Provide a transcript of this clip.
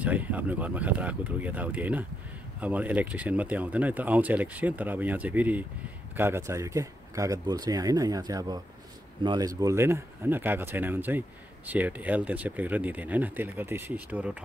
है, आफ्नो घरमा खतरा कुत्रो यताउति होइन। अब मलाई इलेक्ट्रिसियन मात्रै आउँदैन, तर आउँछ इलेक्ट्रिसियन, तर अब यहाँ चाहिँ फेरि कागज चाहियो क्या, कागज बोल्छ यहाँ होइन। यहाँ चाहिँ अब नलेज बोल्दैन होइन, कागज छैन भने चाहिँ health and safety दिँदैन होइन। त्यसले गर्दा स्टोरहरू।